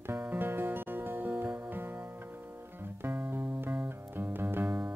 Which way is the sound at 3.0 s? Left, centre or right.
Right.